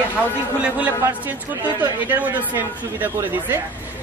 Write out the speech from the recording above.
Housing খুলে খুলে parts change করতে হতো, এটার মধ্যে সেম সুবিধা করে দিছে।